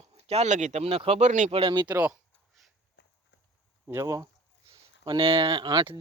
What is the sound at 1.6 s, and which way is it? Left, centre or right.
Speech, right.